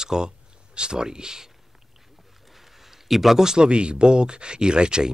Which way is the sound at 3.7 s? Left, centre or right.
Right.